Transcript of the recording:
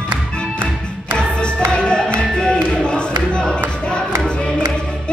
Кассыш кайымеке, Йымал шӱлалтыш да кужемеш.